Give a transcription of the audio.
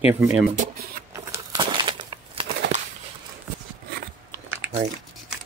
Came from Amazon. Right.